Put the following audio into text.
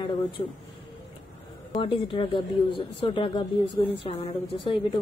అడగవచ్చు. What is drug abuse? So drug abuse గురించి రాయమని అడగచ్చు. సో ఇవి.